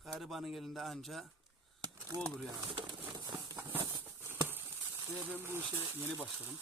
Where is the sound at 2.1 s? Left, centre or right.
Right.